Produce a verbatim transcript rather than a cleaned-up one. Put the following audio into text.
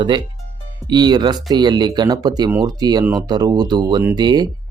ಈ ರಸ್ತೆಯಲ್ಲಿ ಗಣಪತಿ ಮೂರ್ತಿಯನ್ನು ತರುವುದು ಒಂದೇ.